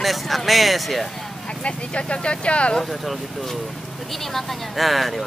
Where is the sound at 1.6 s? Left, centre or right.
Left.